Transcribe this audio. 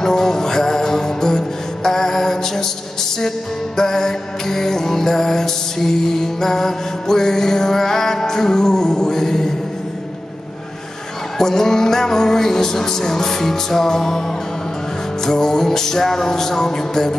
Know how, but I just sit back and I see my way right through it. When the memories are 10 feet tall, throwing shadows on your bedroom.